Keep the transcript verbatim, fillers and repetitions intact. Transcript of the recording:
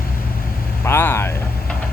ไป.